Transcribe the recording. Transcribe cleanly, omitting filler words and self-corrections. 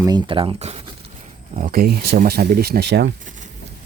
Main trunk. Okay, so mas mabilis na siyang.